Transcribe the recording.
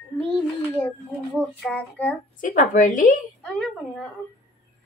Bibi, bubu, gaga. Sit properly. Ano ko na?